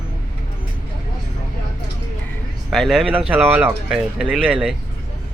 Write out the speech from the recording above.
ไปเลยไม่ต้องชะลอหรอกไปเรื่อยๆเลย